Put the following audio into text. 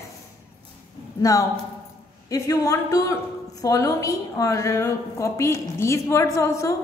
Now, if you want to follow me or copy these words also,